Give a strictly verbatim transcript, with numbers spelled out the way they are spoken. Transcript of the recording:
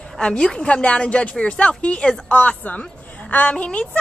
Um, you can come down and judge for yourself. He is awesome. Um, he needs